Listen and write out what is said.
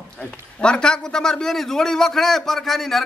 પરખા કુ તમાર બેની જોડી વખણાય પરખાની.